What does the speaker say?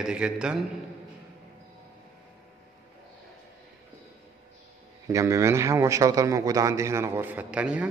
عادي جدا. جنب منها مباشرة موجودة عندي هنا الغرفة التانية.